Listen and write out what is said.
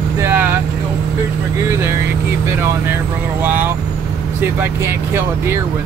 The old Pooch Magoo there and keep it on there for a little while. See if I can't kill a deer with